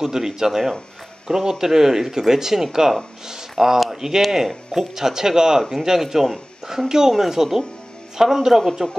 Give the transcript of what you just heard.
구들이 있잖아요. 그런 것들을 이렇게 외치니까 아, 이게 곡 자체가 굉장히 좀 흥겨우면서도 사람들하고 조금.